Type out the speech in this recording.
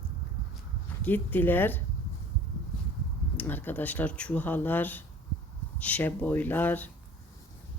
Gittiler. Arkadaşlar çuhalar, şeboylar.